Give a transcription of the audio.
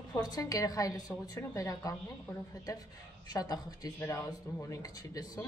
Փորձենք երեխայի լսողությունը վերականգնենք, որովհետև շատ է խղճից վրա ազդում, որ ինքը չի լսում։